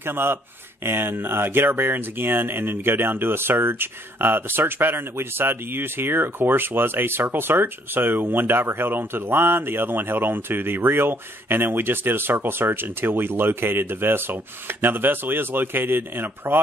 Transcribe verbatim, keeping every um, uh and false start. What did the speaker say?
Come up and uh, get our bearings again, and then go down and do a search. Uh, the search pattern that we decided to use here, of course, was a circle search. So one diver held on to the line, the other one held on to the reel, and then we just did a circle search until we located the vessel. Now, the vessel is located in approximately